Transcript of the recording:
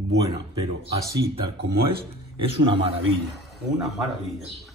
Buena, pero así, tal como es, es una maravilla, una maravilla.